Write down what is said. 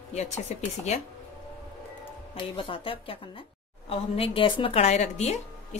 ये अच्छे से पिस गया। आइए बताते हैं अब क्या करना है। अब हमने गैस में कढ़ाई रख दी है।